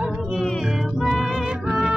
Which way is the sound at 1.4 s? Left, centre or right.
Centre.